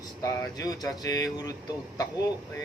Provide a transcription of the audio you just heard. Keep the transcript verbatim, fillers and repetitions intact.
Stadio, chache hurut to tako.